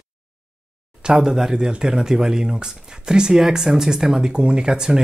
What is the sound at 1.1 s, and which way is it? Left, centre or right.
Speech, centre.